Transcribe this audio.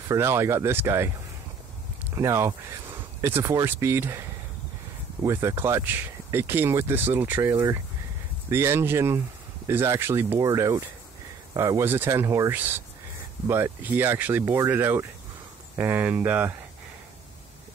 For now, I got this guy. Now, it's a 4-speed with a clutch. It came with this little trailer. The engine is actually bored out. It was a 10 horse, but he actually bored it out, and